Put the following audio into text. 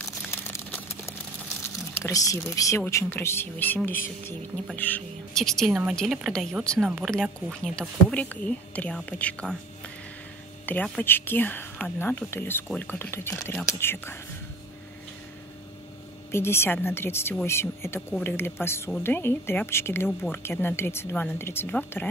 Красивые, все очень красивые. 79, небольшие. В текстильном отделе продается набор для кухни. Это коврик и тряпочка. Тряпочки. Одна тут или сколько тут этих тряпочек? 50 на 38 это коврик для посуды и тряпочки для уборки. Одна 32 на 32, вторая.